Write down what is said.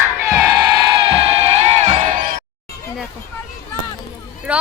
দেখো।